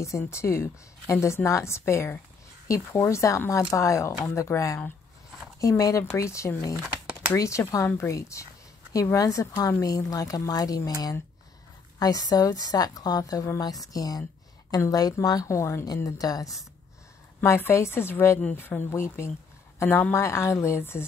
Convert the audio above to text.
In two and does not spare. He pours out my bile on the ground. He made a breach in me, breach upon breach. He runs upon me like a mighty man. I sewed sackcloth over my skin and laid my horn in the dust. My face is reddened from weeping, and on my eyelids is